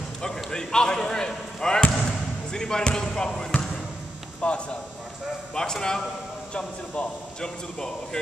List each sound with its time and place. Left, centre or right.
0.2 s a man's voice: centre
5.5 s a man's voice: centre